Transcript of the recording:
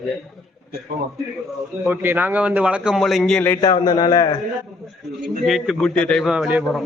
Okay, நாங்கள் வந்து வழக்கம் போல் இங்கேயும் லேட்டாக வந்தனால கேட்டு பூட்டி டைம் தான் வெளியே போகிறோம்.